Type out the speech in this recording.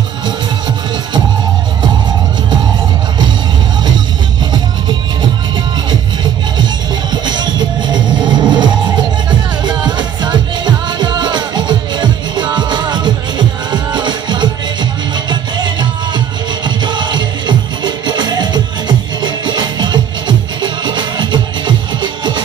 (no speech)